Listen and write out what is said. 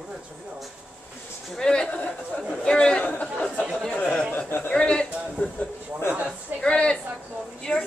Get rid of it. Get rid of it. Get rid of it. Get rid of it.